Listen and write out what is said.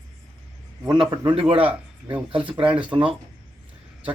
ఉన్నప్పటి నుండి కూడా మేము కలిసి ప్రయాణిస్తున్నాం.